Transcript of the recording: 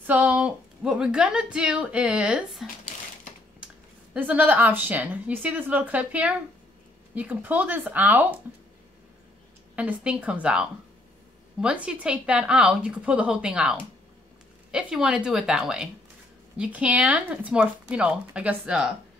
So what we're gonna do is, there's another option. You see this little clip here? You can pull this out and this thing comes out. Once you take that out, you can pull the whole thing out. If you want to do it that way. You can. It's more, I guess,